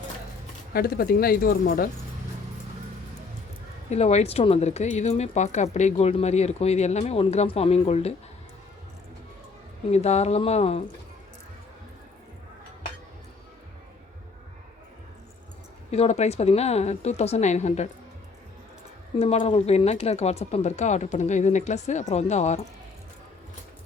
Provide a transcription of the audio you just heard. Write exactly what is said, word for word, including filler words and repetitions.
அடுத்து பார்த்திங்கன்னா இது ஒரு மாடல். இதில் ஒயிட் ஸ்டோன் வந்திருக்கு. இதுவுமே பார்க்க அப்படியே கோல்டு மாதிரியே இருக்கும். இது எல்லாமே one gram farming gold. நீங்கள் தாராளமாக இதோட ப்ரைஸ் பார்த்திங்கன்னா two thousand nine hundred. இந்த மாடல் உங்களுக்கு வேணும்னா கீழே இருக்க வாட்ஸ்அப் நம்பருக்கு ஆர்டர் பண்ணுங்கள். இது நெக்லஸ்ஸு, அப்புறம் வந்து ஆரம்.